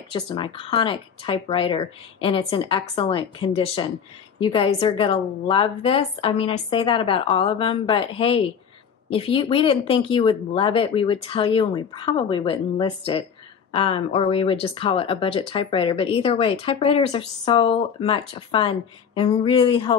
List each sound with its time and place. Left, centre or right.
0.1 s speech: left